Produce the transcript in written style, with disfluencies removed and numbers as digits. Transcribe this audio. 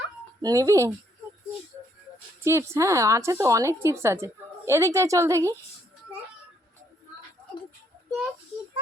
নিবি চিপস? হ্যাঁ আছে তো, অনেক চিপস আছে। এদিকটায় চল দেখি।